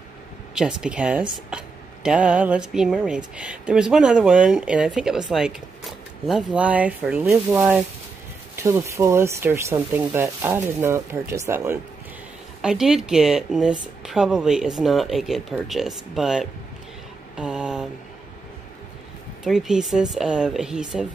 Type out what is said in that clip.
Just because. Duh, let's be mermaids. There was one other one, and I think it was like Love Life or Live Life to the Fullest or something, but I did not purchase that one. I did get, and this probably is not a good purchase, but 3 pieces of adhesive.